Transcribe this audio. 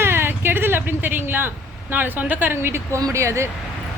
கெடுதல் அப்படின்னு தெரியுங்களா? நாலு சொந்தக்காரங்க வீட்டுக்கு போக முடியாது.